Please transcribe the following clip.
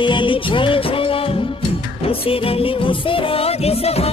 ಝಳ ಝಳ ಉಸಿರಲಿ ಉಸಿರಾಗಿ.